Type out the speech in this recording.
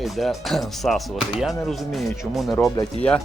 йде всасувати. Я не розумію, чому не роблять. І я.